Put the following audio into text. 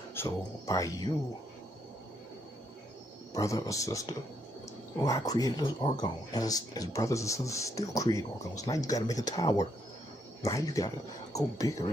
So by you, brother or sister, well, I created this orgone. As brothers and sisters still create orgones. Now you got to make a tower. Now you got to go bigger.